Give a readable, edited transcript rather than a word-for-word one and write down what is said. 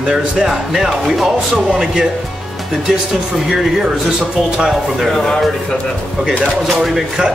There's that. Now, we also want to get the distance from here to here. Is this a full tile from there to there? No, I already cut that one. Okay, that one's already been cut.